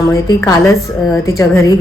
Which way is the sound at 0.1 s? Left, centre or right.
Centre.